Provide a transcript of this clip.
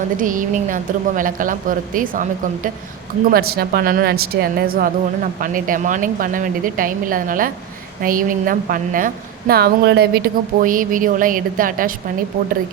வந்துட்டு ஈவினிங் நான் திரும்ப விளக்கெல்லாம் பொருத்தி சாமி கும்பிட்டு குங்கும அர்ச்சனை பண்ணணும்னு நினச்சிட்டே இருந்தேன். ஸோ அது ஒன்று நான் பண்ணிட்டேன். மார்னிங் பண்ண வேண்டியது டைம் இல்லாதனால நான் ஈவினிங் தான் பண்ணேன். நான் அவங்களோட வீட்டுக்கும் போய் வீடியோலாம் எடுத்து அட்டாச் பண்ணி போட்டிருக்கேன்.